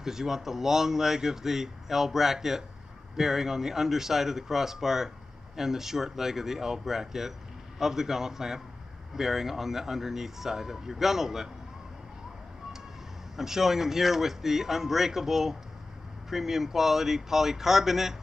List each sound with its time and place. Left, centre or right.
0.0 s speech: centre
13.4 s speech: centre